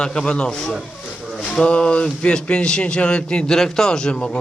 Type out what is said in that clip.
Na kabanosy. To wiesz, 50-letni dyrektorzy mogą.